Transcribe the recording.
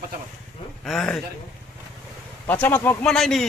Hai. Pak Camat mau ke mana ini?